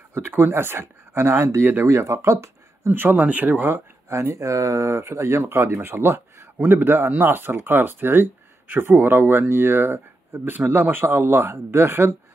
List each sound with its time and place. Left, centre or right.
0.3 s speech: right
4.1 s speech: right